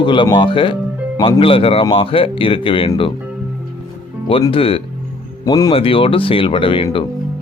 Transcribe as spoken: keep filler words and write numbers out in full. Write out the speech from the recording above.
அனுகூலமாக மங்களகரமாக இருக்க வேண்டும். ஒன்று, முன்மதியோடு செயல்பட வேண்டும்.